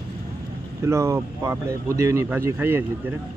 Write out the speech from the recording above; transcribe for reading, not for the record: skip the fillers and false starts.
ચલો આપણે ભૂદેવની ભાજી ખાઈએ છીએ અત્યારે.